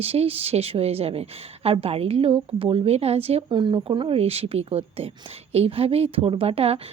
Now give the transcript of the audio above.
শেষ হয়ে যাবে। আর বাড়ির লোক বলবে না যে অন্য কোনো রেসিপি করতে। এইভাবেই থোরবাটা।